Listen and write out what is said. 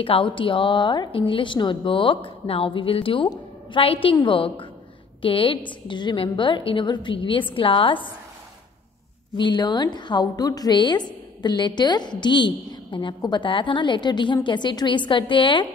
Take out your English notebook. Now we will do writing work. Kids, do you remember in our previous class we learned how to trace the letter D? मैंने आपको बताया था ना letter D हम कैसे trace करते हैं।